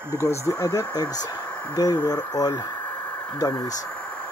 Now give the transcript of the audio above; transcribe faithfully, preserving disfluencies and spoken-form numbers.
Because the other eggs, they were all dummies.